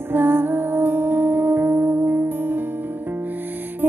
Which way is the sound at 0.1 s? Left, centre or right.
Right.